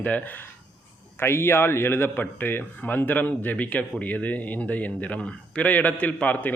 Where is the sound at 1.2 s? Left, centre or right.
Left.